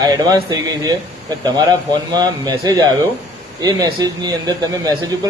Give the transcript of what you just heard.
Advance થઈ ગઈ છે કે તમારા ફોનમાં મેસેજ આવ્યો, એ મેસેજની અંદર તમે મેસેજ ઉપર.